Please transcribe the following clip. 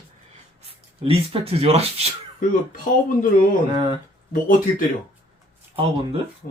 Respect Duel 하십시오. 그리고 파워본드는 네. 뭐 어떻게 때려? 파워본드?